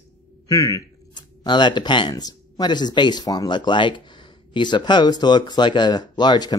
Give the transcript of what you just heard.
Well, that depends. What does his base form look like? He's supposed to look like a large